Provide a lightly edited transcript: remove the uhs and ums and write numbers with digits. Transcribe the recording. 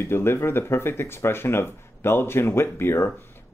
Deliver the perfect expression of Belgian witbier.